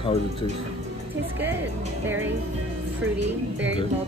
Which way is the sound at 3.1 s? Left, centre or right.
Right.